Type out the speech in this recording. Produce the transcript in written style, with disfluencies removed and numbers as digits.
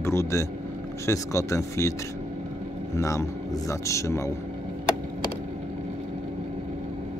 Brudy, wszystko ten filtr nam zatrzymał.